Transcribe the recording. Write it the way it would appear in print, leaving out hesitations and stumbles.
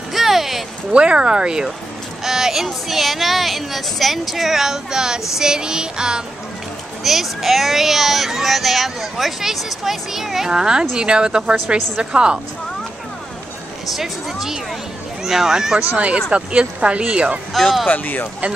Good. Where are you? In Siena, in the center of the city. This area is where they have the horse races twice a year, right? Uh-huh. Do you know what the horse races are called? It starts with a G, right? No, unfortunately, it's called Il Palio. Il Palio. And